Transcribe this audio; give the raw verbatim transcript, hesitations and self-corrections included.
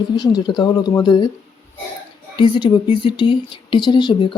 Qualification যেটা, তা হলো তোমাদের টিজিটি বা পিজিটি টিচার হিসেবে।